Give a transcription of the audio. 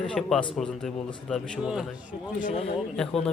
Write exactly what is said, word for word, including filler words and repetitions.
সে পাঁচ পর্যন্তই বলেছে, তার বেশি বলে নাই। এখন।